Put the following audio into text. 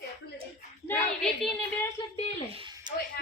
નહીં, વીંટી ને બ્રેસલેટ બે લે.